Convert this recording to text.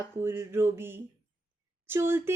ঠাকুর রবি। চলতে।